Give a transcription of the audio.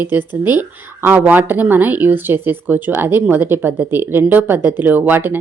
వస్తుంది. ఆ వాటర్ని మనం యూజ్ చేసేసుకోవచ్చు. అది మొదటి పద్ధతి. రెండో పద్ధతిలో వాటిని